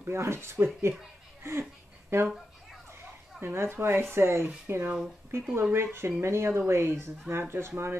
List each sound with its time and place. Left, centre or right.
0.0 s speech: right
1.4 s a sound: right
3.3 s speech: right